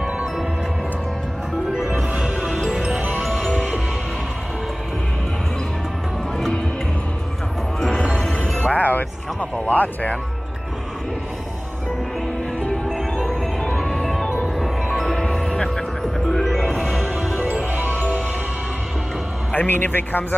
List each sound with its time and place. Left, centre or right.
1.7 s music: centre
2.1 s music: centre
3.2 s music: centre
6.3 s music: centre
8.6 s music: left
12.8 s music: centre
13.3 s music: centre
17.5 s music: right
19.5 s speech: left